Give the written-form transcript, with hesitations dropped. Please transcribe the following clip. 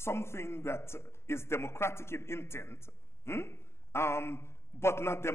Something that is democratic in intent, but not